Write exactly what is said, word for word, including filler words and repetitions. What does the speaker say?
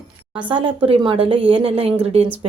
ಮಸಾಲೆ ಪುರಿ ಮಾಡಲು ಏನೆಲ್ಲ ಇಂಗ್ರೀಡಿಯೆಂಟ್ಸ್.